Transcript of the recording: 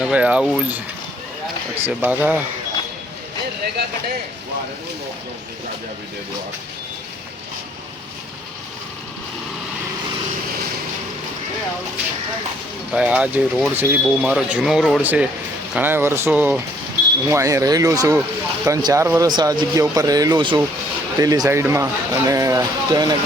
ભાઈ આવું જ છે બાઘા. ભાઈ, આ જે રોડ છે એ બહુ મારો જૂનો રોડ છે. ઘણા વર્ષો હું અહીંયા રહેલો છું, 3-4 વર્ષ આ જગ્યા ઉપર રહેલો છું પેલી સાઈડમાં. અને કહેવાય ને.